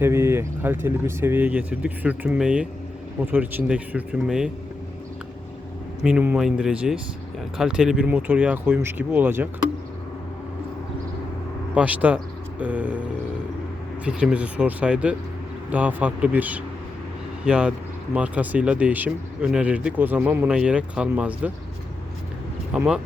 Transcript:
Seviyeye, kaliteli bir seviyeye getirdik. Sürtünmeyi, motor içindeki sürtünmeyi minimuma indireceğiz. Yani kaliteli bir motor yağı koymuş gibi olacak. Başta fikrimizi sorsaydı daha farklı bir yağ markasıyla değişim önerirdik. O zaman buna gerek kalmazdı. Ama